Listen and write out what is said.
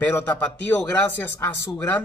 Pero Tapatío, gracias a su gran